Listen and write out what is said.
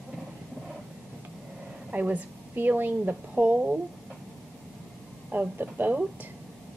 I was feeling the pull of the boat.